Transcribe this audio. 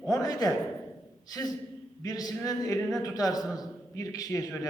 10 eder. Siz birisinin eline tutarsınız bir kişiye söyler.